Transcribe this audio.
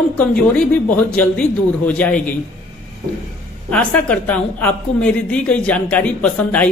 कमजोरी भी बहुत जल्दी दूर हो जाएगी। आशा करता हूं आपको मेरी दी गई जानकारी पसंद आई।